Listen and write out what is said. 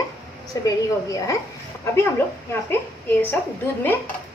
सब रेडी हो गया है। अभी हम लोग यहाँ पे ये सब दूध में।